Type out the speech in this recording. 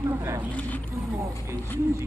今から20分後、10時。